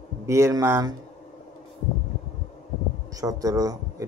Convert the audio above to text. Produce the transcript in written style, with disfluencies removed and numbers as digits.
B এর মান 17।